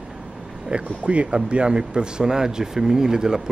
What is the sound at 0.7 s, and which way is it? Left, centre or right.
Speech, right.